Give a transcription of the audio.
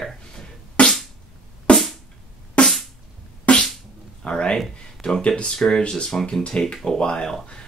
All right, don't get discouraged. This one can take a while.